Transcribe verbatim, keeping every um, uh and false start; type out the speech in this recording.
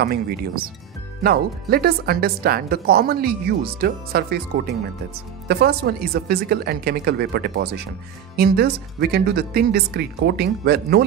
Coming videos. Now, let us understand the commonly used surface coating methods. The first one is a physical and chemical vapor deposition. In this, we can do the thin discrete coating where no